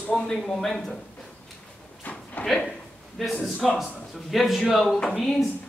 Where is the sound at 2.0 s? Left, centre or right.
Left.